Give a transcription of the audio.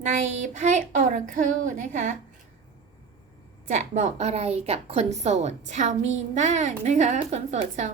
ในไพ่ Oracle นะคะ จะบอกอะไรกับคนโสดชาวมีนบ้างนะคะ คนโสดชาว